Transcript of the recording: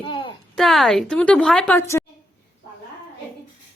তাই তুমি তো ভয় পাচ্ছ।